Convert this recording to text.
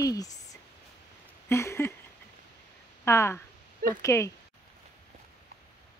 Please. Ah, okay.